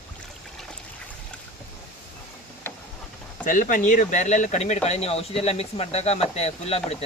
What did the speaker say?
ಸ್ವಲ್ಪ ನೀರು ಬೆರಳೆಲ್ಲ ಕಡಿಮೆ ಇಟ್ಕೊಳ್ಳಿ. ನೀವು ಔಷಧಿ ಎಲ್ಲ ಮಿಕ್ಸ್ ಮಾಡಿದಾಗ ಮತ್ತೆ ಫುಲ್ ಆಗಿಬಿಡುತ್ತೆ.